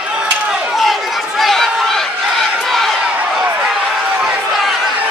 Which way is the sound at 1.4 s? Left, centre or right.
Centre.